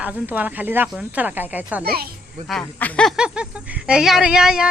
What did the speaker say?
अजून तुम्हाला खाली दाखवून चला काय काय चाललंय. हा. ए, या रे, या या.